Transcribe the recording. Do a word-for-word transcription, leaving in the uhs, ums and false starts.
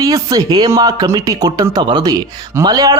Hema committee ಕೊಟ್ಟಂತ ವರದಿ ಮಲಯಾಳ.